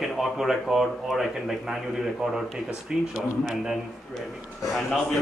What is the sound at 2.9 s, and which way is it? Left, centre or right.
Speech, centre.